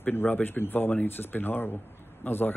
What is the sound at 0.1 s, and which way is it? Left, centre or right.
A man's voice, left.